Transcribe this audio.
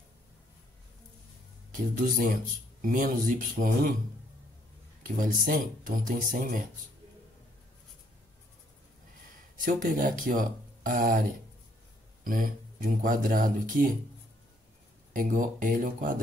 Que é 200 menos Y1, que vale 100, então tem 100 metros. Se eu pegar aqui, ó, a área, né, de um quadrado aqui, é igual L ao quadrado.